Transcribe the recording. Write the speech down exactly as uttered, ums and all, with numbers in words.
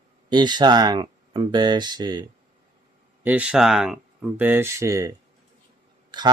ইসাং বেশি, ইসাং বেশি।